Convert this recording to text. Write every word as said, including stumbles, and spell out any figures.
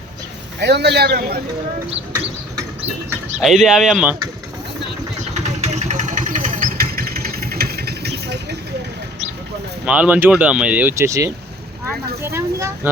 ఐదు వందల యాభై అమ్మా. ఐదు యాభై అమ్మ. మాల్ మంచిగా ఉంటుంది అమ్మ ఇది వచ్చేసి. మంచిగానే ఉందిగా.